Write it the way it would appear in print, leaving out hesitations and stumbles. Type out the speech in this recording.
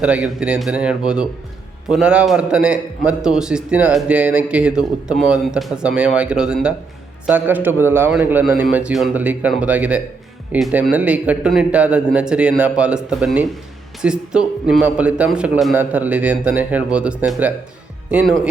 ಆಗಿರ್ತೀರಿ ಅಂತಲೇ ಹೇಳ್ಬೋದು. ಪುನರಾವರ್ತನೆ ಮತ್ತು ಶಿಸ್ತಿನ ಅಧ್ಯಯನಕ್ಕೆ ಇದು ಉತ್ತಮವಾದಂತಹ ಸಮಯವಾಗಿರೋದ್ರಿಂದ ಸಾಕಷ್ಟು ಬದಲಾವಣೆಗಳನ್ನು ನಿಮ್ಮ ಜೀವನದಲ್ಲಿ ಕಾಣಬಹುದಾಗಿದೆ. ಈ ಟೈಮ್ನಲ್ಲಿ ಕಟ್ಟುನಿಟ್ಟಾದ ದಿನಚರಿಯನ್ನು ಪಾಲಿಸ್ತಾ ಬನ್ನಿ. ಶಿಸ್ತು ನಿಮ್ಮ ಫಲಿತಾಂಶಗಳನ್ನು ತರಲಿದೆ ಅಂತಲೇ ಹೇಳ್ಬೋದು ಸ್ನೇಹಿತರೆ. ಇನ್ನು.